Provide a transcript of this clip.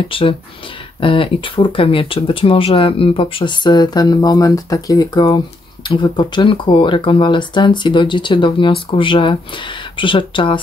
Mieczy i czwórkę mieczy. Być może poprzez ten moment takiego wypoczynku, rekonwalescencji dojdziecie do wniosku, że przyszedł czas